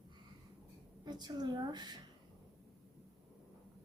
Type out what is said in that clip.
Açılıyor.